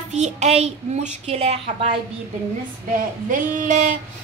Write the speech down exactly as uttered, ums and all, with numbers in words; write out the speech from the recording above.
في اي مشكلة حبايبي بالنسبة لل.